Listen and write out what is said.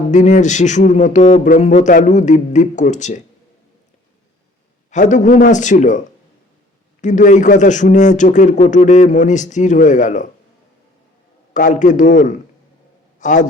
দিনের শিশুর মতো ব্রহ্মতালু দীপ দীপ করছে। হয়তো ঘুম আসছিল, কিন্তু এই কথা শুনে চোখের কোটরে মণি স্থির হয়ে গেল। কালকে দোল, আজ।